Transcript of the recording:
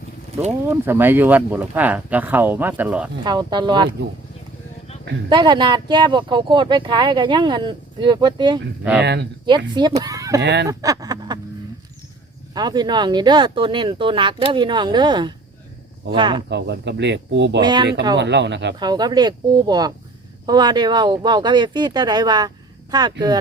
โดนสมัยอยู่วัดบุรพาก็เข้ามาตลอด เข้าตลอด อยู่ แต่ขนาดแกบอกเขาโคตรไปขายก็ยังเงินถือกว่าติ แม่น 70 แม่น เอาพี่น้องนี่เด้อตัวเน้นตัวหนักเด้อพี่น้องเด้อ เพราะว่ามันเข้ากันกับเลขปูบอก แม่น เลขคำนวณเล่านะครับ เขากับเลขปูบอก เพราะว่าได้เว้ากับเอฟี่แต่ใดว่า ถ้าเกิด